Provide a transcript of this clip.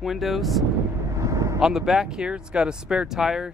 Windows. On the back here, it's got a spare tire.